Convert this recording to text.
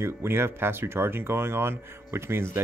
When you have pass-through charging going on, which means that